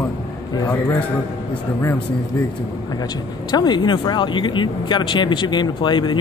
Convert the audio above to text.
Yeah. All the rest, it's the rim seems big to me. I got you. Tell me, for Al, you got a championship game to play, but then